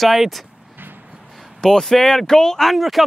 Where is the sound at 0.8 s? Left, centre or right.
Right.